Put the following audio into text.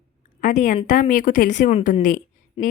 అది అంతా మీకు తెలిసి ఉంటుంది.